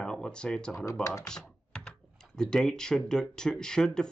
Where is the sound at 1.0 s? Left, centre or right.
Left.